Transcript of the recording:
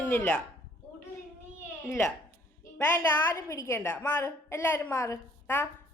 തിന്നില്ല. ഇല്ല, വേണ്ട, ആരും പിടിക്കണ്ട. മാറ്, എല്ലാവരും മാറ്. ആ.